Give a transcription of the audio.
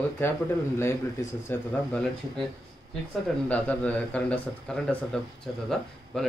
Capital and liabilities சேர்த்து தான் balance sheet. Fixed and other current அசட்டை சேர்த்து தான் பேலன்ஸ்.